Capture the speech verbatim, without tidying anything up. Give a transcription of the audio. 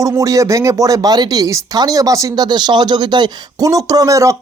হুড়মুড়িয়ে ভেঙে পড়ে বাড়িটি। স্থানীয় বাসিন্দাদের সহযোগিতায় কোনো ক্রমে।